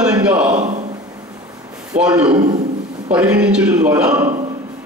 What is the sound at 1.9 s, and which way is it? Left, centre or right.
A man's voice, centre.